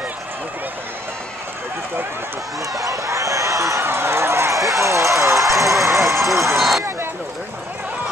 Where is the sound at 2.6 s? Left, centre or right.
Right.